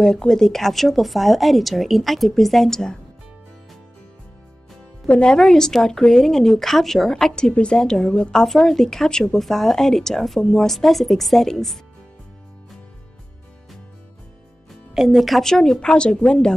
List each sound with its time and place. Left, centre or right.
0.0 s speech: centre
5.0 s speech: left
5.3 s speech: centre
14.7 s music: centre
15.4 s speech: centre